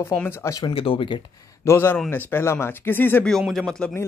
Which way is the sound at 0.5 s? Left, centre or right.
Left.